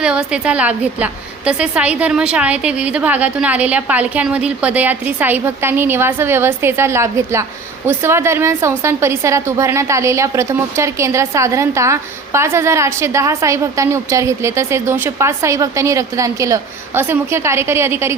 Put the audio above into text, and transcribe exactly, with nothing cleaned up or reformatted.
व्यवस्थेचा लाभ घेतला. तसेच साई धर्मशाळा येथे विविध भागातून आलेल्या पालख्यांमधील पदयात्री साई भक्तांनी निवास व्यवस्थेचा लाभ घेतला. उत्सवादरम्यान संस्थान परिसरात उभारण्यात आलेल्या प्रथमोपचार केंद्रात साधारणतः पाच हजार आठशे दहा साई भक्तांनी उपचार घेतले. तसेच दोनशे पाच साई भक्तांनी रक्तदान केलं, असे मुख्य कार्यकारी अधिकारी.